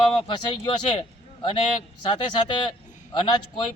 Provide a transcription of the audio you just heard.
ફસાઈ ગયો છે અને સાથે સાથે અનાજ કોઈ.